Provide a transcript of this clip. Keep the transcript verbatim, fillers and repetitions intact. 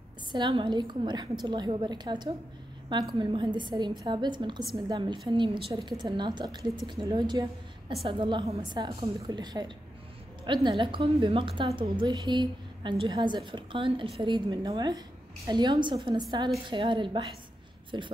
السلام عليكم ورحمة الله وبركاته. معكم المهندسة ريم ثابت من قسم الدعم الفني من شركة الناطق للتكنولوجيا. أسعد الله مساءكم بكل خير. عدنا لكم بمقطع توضيحي عن جهاز الفرقان الفريد من نوعه. اليوم سوف نستعرض خيار البحث في الفرقان.